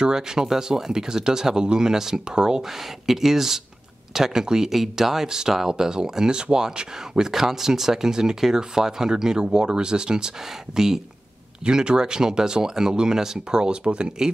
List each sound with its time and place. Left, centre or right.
0.0 s speech: centre
4.6 s speech: centre
11.6 s speech: right